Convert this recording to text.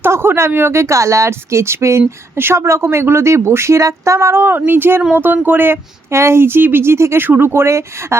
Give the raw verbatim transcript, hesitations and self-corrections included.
তখন আমি ওকে colour, sketch pen সব রকম এগুলো দিয়ে বসিয়ে রাখতাম, আরও নিজের মতন করে হিজিবিজি থেকে শুরু করে।